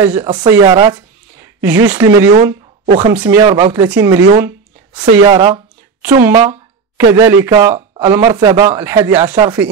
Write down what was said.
السيارات 2,534 مليون سيارة. ثم كذلك المرتبة 11 في.